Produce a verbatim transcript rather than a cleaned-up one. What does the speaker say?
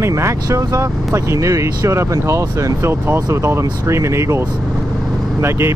Mack shows up? It's like he knew. He showed up in Tulsa and filled Tulsa with all them screaming Eagles. And that gave